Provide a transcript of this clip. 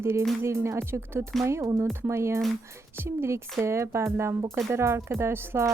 Bildirim zilini açık tutmayı unutmayın. Şimdilik ise benden bu kadar arkadaşlar.